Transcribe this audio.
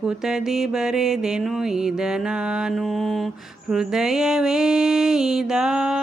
ಹುತದಿ ಬರೆದೆನು ಇದ ನಾನು. ಹೃದಯವೇ.